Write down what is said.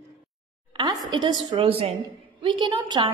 As it is frozen, we cannot